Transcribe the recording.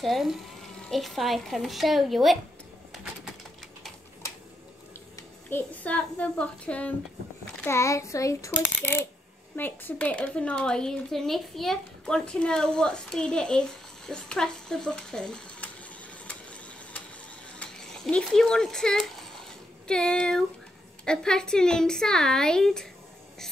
If I can show you it. It's at the bottom there, so you twist it, makes a bit of a noise, and if you want to know what speed it is, just press the button. And if you want to do a pattern inside,